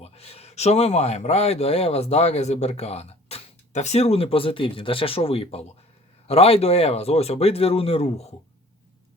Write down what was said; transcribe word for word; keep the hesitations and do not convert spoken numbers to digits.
Що ми маємо? Райдо, Евас, Дагаз і Беркана. Та всі руни позитивні, та ще що випало. Райдо, Евас, ось обидві руни руху.